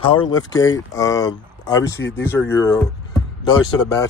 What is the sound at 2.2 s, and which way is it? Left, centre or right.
Speech, centre.